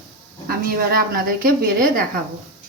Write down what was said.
আমি এবারে আপনাদেরকে বেড়ে দেখাবো।